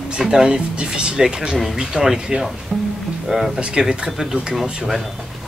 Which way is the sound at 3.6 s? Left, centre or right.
Centre.